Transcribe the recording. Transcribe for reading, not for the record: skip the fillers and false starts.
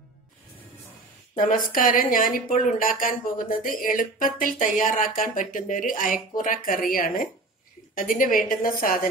നമസ്കാരം. ഞാനിപ്പോൾ ഉണ്ടാക്കാൻ പോകുന്നത് എളുപ്പത്തിൽ തയ്യാറാക്കാൻ പറ്റുന്ന ഒരു അയക്കൂറ കറിയാണ്. അതിന് വേണ്ടുന്ന സാധനം.